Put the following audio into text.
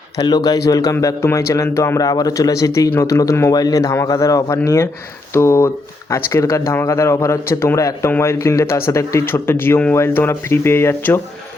Hello guys, welcome back to my channel. তো আমরা আবারও চলে এসেছি নতুন নতুন মোবাইল নিয়ে ধামাকাদার অফার নিয়ে। তো আজকেরকার ধামাকাদার অফার হচ্ছে, তোমরা একটা মোবাইল কিনলে তার সাথে একটি ছোট্ট জিও মোবাইল তোমরা ফ্রি পেয়ে যাচ্ছ।